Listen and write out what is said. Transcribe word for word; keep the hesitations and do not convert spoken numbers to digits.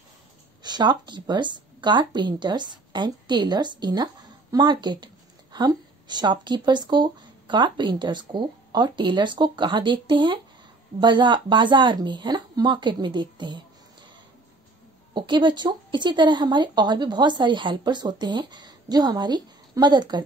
Shopkeepers, carpenters and tailors in a market. हम shopkeepers को, carpenters को और टेलर्स को कहाँ देखते हैं? बाजार में, है ना, मार्केट में देखते हैं। ओके बच्चों, इसी तरह हमारे और भी बहुत सारे हेल्पर्स होते हैं जो हमारी मदद करते।